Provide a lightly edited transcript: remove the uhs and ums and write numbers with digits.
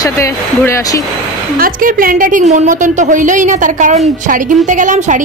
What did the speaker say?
সাথে ঘুরে আসি। আজকের প্ল্যানটা ঠিক মন মতন তো হইলই না, তার কারণ শাড়ি কিনতে গেলাম, শাড়ি।